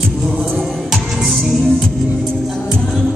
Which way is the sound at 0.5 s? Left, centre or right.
Centre.